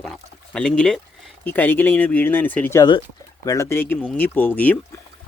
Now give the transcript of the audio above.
അല്ലെങ്കിൽ ഈ കരിക്കില ഇങ്ങനെ വീഴുന്നതനുസരിച്ച് അത് വെള്ളത്തിലേക്ക് മുങ്ങിപ്പോവുകയും.